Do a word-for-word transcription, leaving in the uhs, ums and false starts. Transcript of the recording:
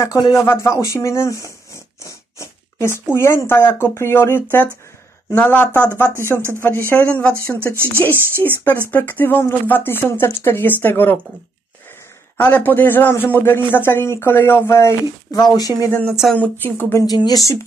Kolejowa dwieście osiemdziesiąt jeden jest ujęta jako priorytet na lata dwa tysiące dwudziesty pierwszy do dwa tysiące trzydziestego z perspektywą do dwa tysiące czterdziestego roku. Ale podejrzewam, że modernizacja linii kolejowej dwieście osiemdziesiąt jeden na całym odcinku będzie nie szybciej.